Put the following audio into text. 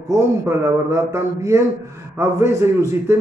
Compra la verdad. También a veces hay un sistema.